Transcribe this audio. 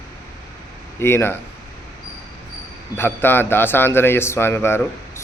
ఈయన భక్త దాసాంజనేయ స్వామి వారు.